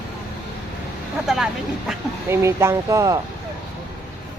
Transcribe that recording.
ถ้าตลาดไม่มีตังค์ ไม่มีตังค์ก็